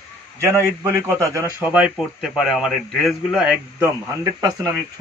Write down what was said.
যেন ঈদ বলি কথা, যেন সবাই পড়তে পারে আমার এই ড্রেসগুলো একদম 100% আমি।